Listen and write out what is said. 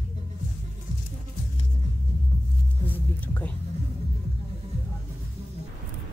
С биркой.